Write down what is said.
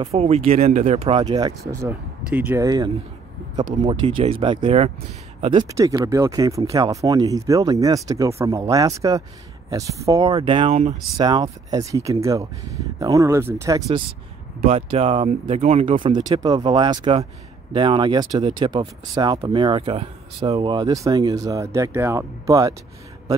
Before we get into their projects, there's a TJ and a couple of more TJs back there. This particular build came from California. He's building this to go from Alaska as far down south as he can go. The owner lives in Texas, but they're going to go from the tip of Alaska down, I guess, to the tip of South America. So this thing is decked out, but